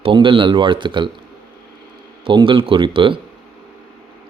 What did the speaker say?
பொங்கல் நல்வாழ்த்துக்கள். பொங்கல் குறிப்பு.